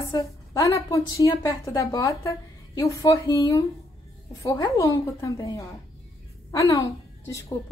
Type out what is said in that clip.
Lá na pontinha, perto da bota, e o forrinho. O forro é longo também, ó. Ah, não, desculpa.